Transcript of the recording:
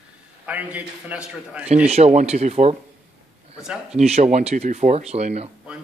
Iron Gate to Fenestra at the Iron Gate. Can you show 1, 2, 3, 4? What's that? Can you show 1, 2, 3, 4 so they know? 1,